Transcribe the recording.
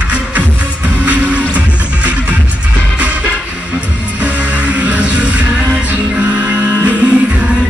만족하지 마.